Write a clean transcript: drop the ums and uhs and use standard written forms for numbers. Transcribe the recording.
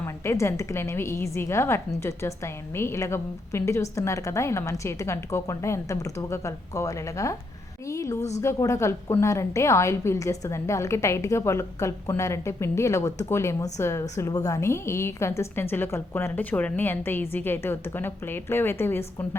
అంటే జంతికలు అనేవి ఈజీగా వాటి నుంచి వచ్చేస్తాయండి. ఇలాగ పిండి చూస్తున్నారు కదా, ఇలా మన చేతికి అంటుకోకుండా ఎంత మృదువుగా కలుపుకోవాలి. ఇలాగా ఈ లూజ్గా కూడా కలుపుకున్నారంటే ఆయిల్ పీల్ చేస్తుందండి. అలాగే టైట్గా కలుపుకున్నారంటే పిండి ఇలా ఒత్తుకోలేము సులువుగాని. ఈ కన్సిస్టెన్సీలో కలుపుకున్నారంటే చూడండి ఎంత ఈజీగా అయితే ఒత్తుకొని ఒక ప్లేట్లో అయితే వేసుకుంటున్నాను.